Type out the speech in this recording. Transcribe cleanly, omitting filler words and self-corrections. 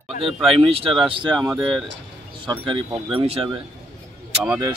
আমাদের prime minister আসছে আমাদের সরকারি প্রোগ্রাম হিসাবে। আমাদের।